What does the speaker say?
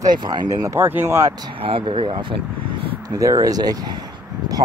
They find in the parking lot very often there is a